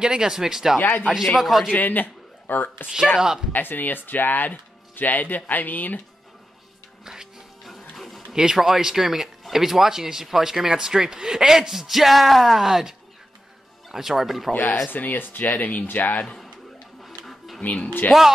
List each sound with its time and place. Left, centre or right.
0.0 s speech: centre
0.7 s speech: left
1.0 s speech: centre
1.7 s speech: left
3.2 s speech: centre
3.5 s speech: left
7.1 s music: centre
7.9 s a sound: centre
8.5 s speech: centre
13.9 s speech: centre
14.5 s speech: left
15.4 s speech: left
17.0 s music: centre
18.1 s speech: centre